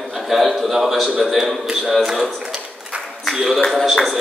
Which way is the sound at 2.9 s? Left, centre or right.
Right.